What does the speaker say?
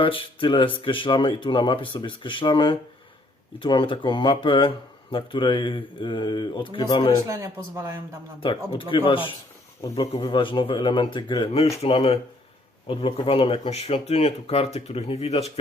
Tyle skreślamy i tu na mapie sobie skreślamy. I tu mamy taką mapę, na której odkrywamy. No, skreślenia pozwalają nam Tak, odkrywać, odblokowywać nowe elementy gry. My już tu mamy odblokowaną jakąś świątynię, tu karty, których nie widać.